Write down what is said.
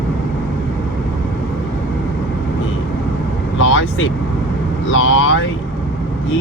นี่110 100